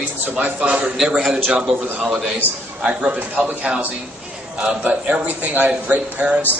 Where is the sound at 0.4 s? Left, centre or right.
Right.